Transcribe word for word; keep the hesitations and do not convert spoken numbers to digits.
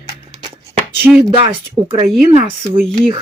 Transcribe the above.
Чи дасть Україна своїх